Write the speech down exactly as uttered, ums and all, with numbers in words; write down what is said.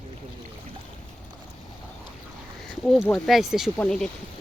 ও ভয় পাইছে সুপনি দেখে।